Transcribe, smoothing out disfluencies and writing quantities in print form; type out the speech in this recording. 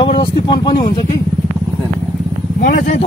जबरजस्तीपन पनि हुन्छ कि मलाई चाहिँ।